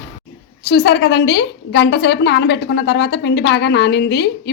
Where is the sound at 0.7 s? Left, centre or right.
Left.